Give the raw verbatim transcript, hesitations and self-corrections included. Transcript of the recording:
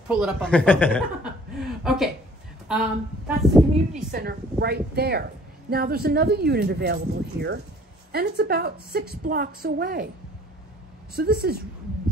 Pull it up on the phone. Okay, um, that's the community center right there. Now there's another unit available here, and it's about six blocks away. So this is